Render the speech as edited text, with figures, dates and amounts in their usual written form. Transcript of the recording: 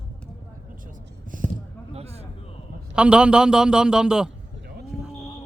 한 더, 한 더, 한 더, 한 더, 한 더, 한 더.